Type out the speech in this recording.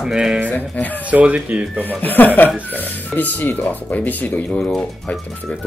ね。正直言うと、まあそんな感じでしたがね。エビシード、あ、そうか、エビシードいろいろ入ってましたけど、